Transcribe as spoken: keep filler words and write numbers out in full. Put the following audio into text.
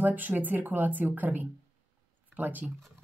Zlepšuje cirkuláciu krvi v pleti.